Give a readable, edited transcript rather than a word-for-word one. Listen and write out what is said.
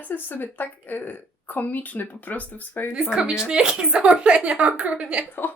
Jest sobie tak komiczny po prostu w swojej formie. Jest komiczny jak ich założenia ogólnie.